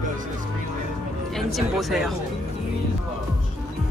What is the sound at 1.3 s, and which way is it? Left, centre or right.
Speech, centre.